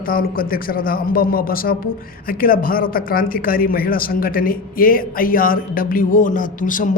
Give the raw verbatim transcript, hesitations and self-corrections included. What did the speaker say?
ತಾಲೂಕು ಅಧ್ಯಕ್ಷರಾದ ಅಂಬಮ್ಮ ಬಸಾಪುರ್, ಅಖಿಲ ಭಾರತ ಕ್ರಾಂತಿಕಾರಿ ಮಹಿಳಾ ಸಂಘಟನೆ ಎಐಆರ್ಡಬ್ಲ್ಯೂಒ ನ ತುಳಸಮ್ಮ.